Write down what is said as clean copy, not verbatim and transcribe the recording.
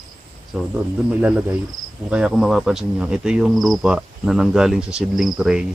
So doon mo ilalagay. Kung kaya kung mapapansin nyo, ito yung lupa na nanggaling sa seedling tray.